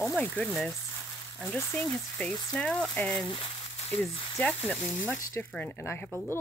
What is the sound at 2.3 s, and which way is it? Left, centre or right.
Speech, left.